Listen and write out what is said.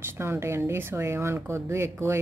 ఉంటాయండి. సో ఏమనుకోవద్దు, ఎక్కువ.